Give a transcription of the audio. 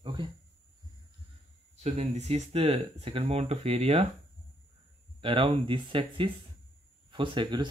Okay, so then this is the second moment of area around this axis for circular.